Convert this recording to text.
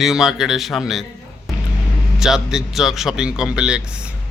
New মার্কেটের সামনে Chandni Chowk shopping complex.